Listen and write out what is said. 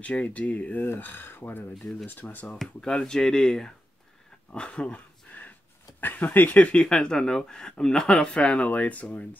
JD, ugh, why did I do this to myself? We got a JD. Like, if you guys don't know, I'm not a fan of Lightsworns.